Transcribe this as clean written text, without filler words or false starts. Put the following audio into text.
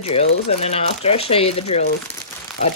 Drills, and then after I show you the drills, I